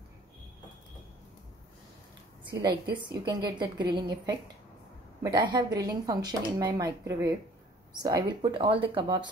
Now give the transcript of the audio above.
See, like this you can get that grilling effect. But I have grilling function in my microwave, so I will put all the kababs.